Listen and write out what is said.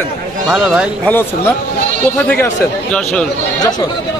ভালো ভাই। ভালো আছেন না? কোথা থেকে আসছেন? যশোর। যশোর।